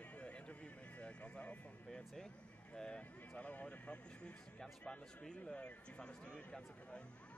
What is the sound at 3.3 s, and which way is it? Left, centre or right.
A man's voice, left.